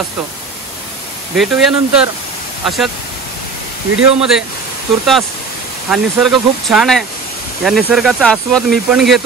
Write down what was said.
असतो. भेटूया नंतर अशाच व्हिडिओमध्ये. तुर्तास हा निसर्ग खूप छान आहे, या निसर्गाचा आस्वाद मी पण घेतो.